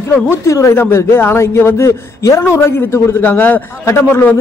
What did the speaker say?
Kilo 120 ரூபாய்க்கு தான் போயிருக்கு. ஆனால் இங்கே வந்து 200 ரூபாய்க்கு வித்து கொடுத்துருக்காங்க. கட்டமுறையில் வந்து.